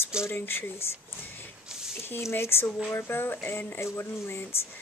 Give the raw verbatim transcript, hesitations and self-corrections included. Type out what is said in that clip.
Exploding trees. He makes a war bow and a wooden lance.